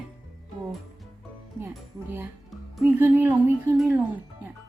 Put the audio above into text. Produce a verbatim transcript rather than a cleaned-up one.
ดู เนี่ยดูดิ วิ่งขึ้นวิ่งลงวิ่งขึ้นวิ่งลงเนี่ย